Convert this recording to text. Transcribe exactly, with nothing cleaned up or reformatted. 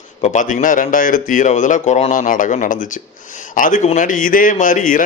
இப்போ பார்த்தீங்கன்னா ரெண்டாயிரத்தி இருபதுல கொரோனா நாடகம் நடந்துச்சு. அதுக்கு முன்னாடி இதே மாதிரி.